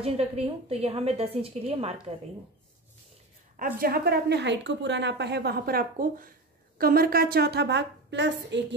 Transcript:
रख रही हूँ, तो यहाँ मैं 10 इंच के लिए मार्क कर रही हूँ। अब जहाँ पर आपने हाइट को पूरा नापा है वहाँ पर आपको कमर का चौथा भाग प्लस 1।